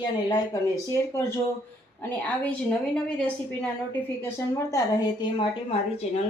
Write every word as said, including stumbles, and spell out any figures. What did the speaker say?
અને લાઇક અને શેર કરજો અને આવી જ નવી નવી રેસીપીના નોટિફિકેશન મળતા રહે તે માટે મારી ચેનલ.